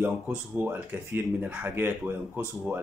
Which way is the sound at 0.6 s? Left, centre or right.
Right.